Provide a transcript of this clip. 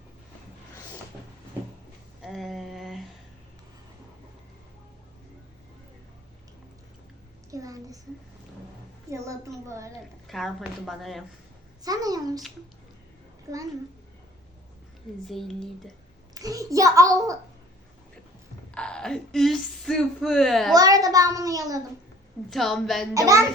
Güvendesin. Yaladım bu arada. Tamam hadi bana ne. Sen de yalamışsın. Güven mi? Zehirliydi. Ya Allah. 3-0. Bu arada ben bunu yaladım. Tamam ben de. Ben